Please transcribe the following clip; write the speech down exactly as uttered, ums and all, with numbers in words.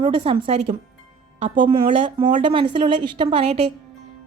സംസാരിക്കും. അപ്പോൾ മോള് മോളുടെ മനസ്സിലുള്ള ഇഷ്ടം പറയട്ടെ.